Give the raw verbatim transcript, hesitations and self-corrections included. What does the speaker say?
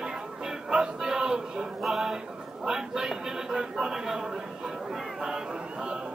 To cross the ocean wide. I'm taking a trip on a golden ship, a thousand miles.